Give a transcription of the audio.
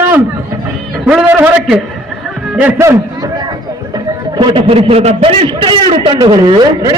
ಉಳಿದವರು ಹೊರಕ್ಕೆ. Yes sir. ಕೋಟ ಪರಿಸರದ ಬಲಿಷ್ಠ ಎರಡು ತಂಡಗಳು.